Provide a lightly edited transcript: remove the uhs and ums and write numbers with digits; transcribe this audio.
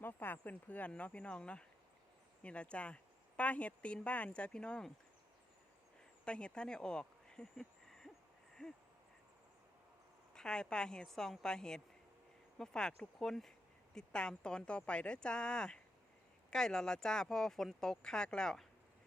มาฝากเพื่อนๆ เนาะพี่น้องเนาะ นี่ล่ะจ้า ป่าเห็ดตีนบ้านจ้าพี่น้อง แต่เห็ดทันได้ออก ถ่ายป่าเห็ด ส่องป่าเห็ด มาฝากทุกคน ติดตามตอนต่อไปเด้อจ้า ใกล้แล้วล่ะจ้า เพราะว่าฝนตกคักแล้ว